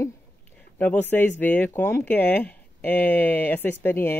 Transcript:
Para vocês verem como que é essa experiência.